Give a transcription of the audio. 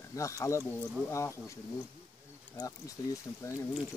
Нах хьала а бовлур бу, ахьа а ховшур бу. ТӀаккха историческом плане хӀунда.